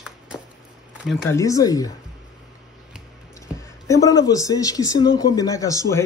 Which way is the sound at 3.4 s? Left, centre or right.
Centre.